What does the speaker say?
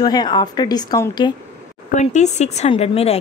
जो है after discount के 2600 में रह।